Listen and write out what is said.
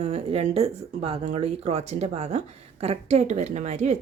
രണ്ട് ഭാഗങ്ങളും ഈ ക്രോച്ചിൻ്റെ ഭാഗം കറക്റ്റായിട്ട് വരുന്ന മാതിരി.